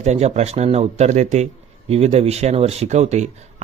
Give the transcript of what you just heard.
त्यांच्या प्रश्नांना उत्तर देते, विविध विषयांवर शिकवते.